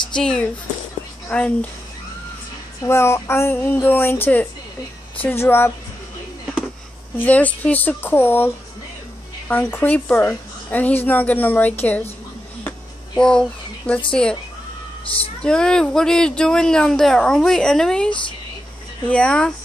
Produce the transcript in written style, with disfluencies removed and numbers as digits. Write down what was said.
Steve, and well, I'm going to drop this piece of coal on Creeper, and he's not gonna like it. Well, let's see it. Steve, what are you doing down there? Aren't we enemies? Yeah.